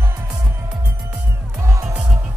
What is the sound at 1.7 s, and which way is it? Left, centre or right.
Music, right.